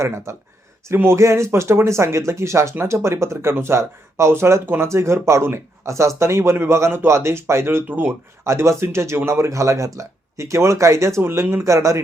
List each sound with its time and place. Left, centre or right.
0.0 s speech: right
0.9 s speech: right
8.4 s speech: right